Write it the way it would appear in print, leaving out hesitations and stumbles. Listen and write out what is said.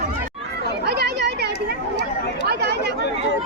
ওই।